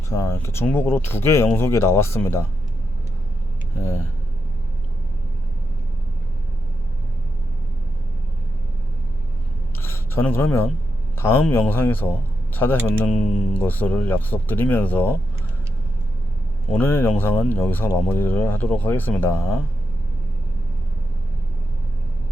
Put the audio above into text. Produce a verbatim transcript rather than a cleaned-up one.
자, 이렇게 중복으로 두 개의 영속이 나왔습니다. 예. 저는 그러면 다음 영상에서 찾아뵙는 것을 약속드리면서 오늘의 영상은 여기서 마무리를 하도록 하겠습니다.